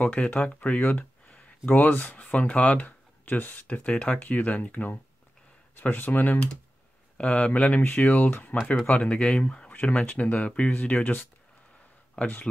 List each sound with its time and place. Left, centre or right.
0.0 s speech: left